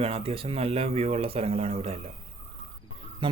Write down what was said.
അത്യാവശ്യം നല്ല വ്യൂ ഉള്ള സ്ഥലങ്ങളാണ് ഇവിടെ എല്ലാം.